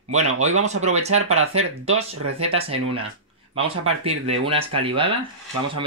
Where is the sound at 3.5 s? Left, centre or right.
Right.